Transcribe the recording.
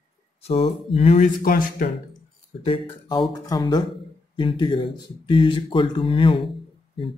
So mu is constant, so take out from the integral. So T is equal to mu into